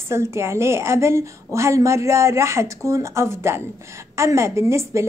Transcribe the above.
حصلتي عليه قبل، وهالمرة راح تكون أفضل. أما بالنسبة.